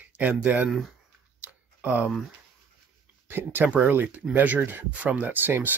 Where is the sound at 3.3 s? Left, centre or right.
Right.